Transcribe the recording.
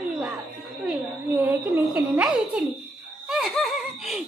এখানে এখানে না, এখানে।